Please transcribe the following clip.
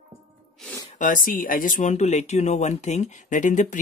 See, I just want to let you know one thing, that in the